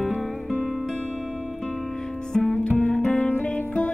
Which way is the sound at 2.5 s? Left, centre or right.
Centre.